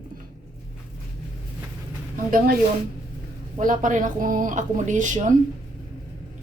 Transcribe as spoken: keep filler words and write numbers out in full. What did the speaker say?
Hanggang ngayon, wala pa rin akong accommodation.